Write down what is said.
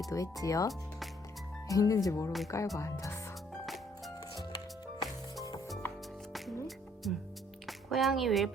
도 했지요. 있는지 모르고 깔고 앉았어. 응? 응. 고양이.